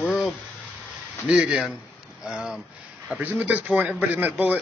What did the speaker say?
World, me again. I presume at this point everybody's met Bullet.